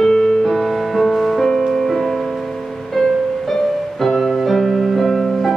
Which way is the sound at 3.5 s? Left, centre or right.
Centre.